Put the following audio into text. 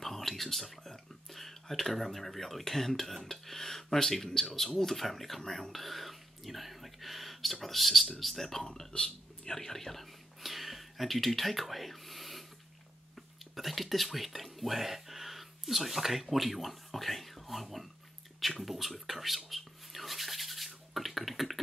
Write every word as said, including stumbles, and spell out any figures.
Parties and stuff like that. I had to go round there every other weekend, and most evenings it was all the family come round, you know, like stepbrothers, sisters, their partners, yada yada yada. And you do takeaway. But they did this weird thing where it's like, okay, what do you want? Okay, I want chicken balls with curry sauce. Goody, goody, goody,